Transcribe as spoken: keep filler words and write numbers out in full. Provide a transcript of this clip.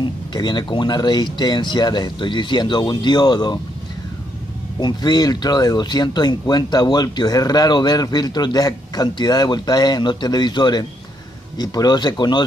Que viene con una resistencia, les estoy diciendo, un diodo, un filtro de doscientos cincuenta voltios. Es raro ver filtros de esa cantidad de voltaje en los televisores y por eso se conoce.